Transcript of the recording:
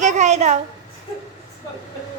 খাইয়ে দাও।